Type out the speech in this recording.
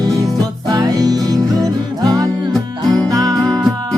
สดใส ขึ้นทันตา